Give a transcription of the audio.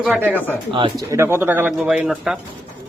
আছে। আচ্ছা, এটা কত টাকা লাগবে ভাই এই নটটা?